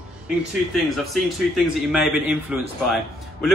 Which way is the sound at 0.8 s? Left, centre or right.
Centre.